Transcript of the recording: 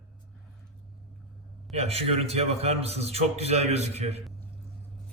Ya şu görüntüye bakar mısınız? Çok güzel gözüküyor.